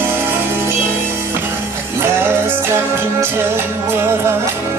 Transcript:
At last I can tell you what I'm.